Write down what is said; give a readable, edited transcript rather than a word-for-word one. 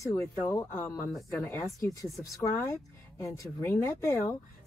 To it though, I'm going to ask you to subscribe and to ring that bell.